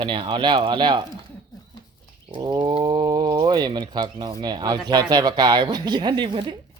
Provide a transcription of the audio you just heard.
เนี่ย เอาแล้ว เอาแล้ว โอ้ย มันคักเนาะแม่ เอาเขียนใส่ปากกา เขียนดีบ่ดิ